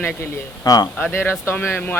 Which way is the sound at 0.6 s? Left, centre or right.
Left.